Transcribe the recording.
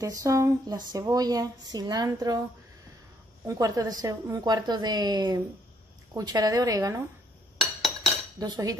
Son la cebolla, cilantro, un cuarto de cuchara de orégano, dos hojitas.